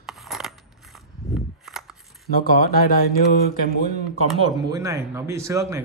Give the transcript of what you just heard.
Nó có đây đây, như cái mũi có một mũi này nó bị xước này.